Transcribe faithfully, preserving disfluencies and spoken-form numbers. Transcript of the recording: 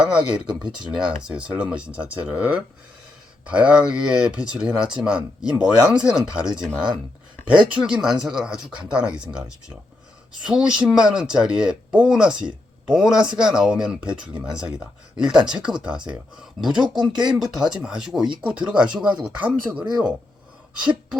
다양하게 이렇게 배치를 해놨어요. 슬롯머신 자체를 다양하게 배치를 해놨지만 이 모양새는 다르지만 배출기 만삭을 아주 간단하게 생각하십시오. 수십만 원짜리의 보너스, 보너스가 나오면 배출기 만삭이다. 일단 체크부터 하세요. 무조건 게임부터 하지 마시고 입구 들어가셔가지고 탐색을 해요. 십 분.